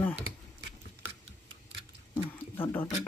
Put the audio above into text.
Đó.